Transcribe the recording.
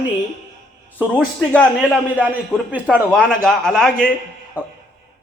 సువృష్టిగా నేల మీద అని కురిపిస్తాడు వానగా. అలాగే.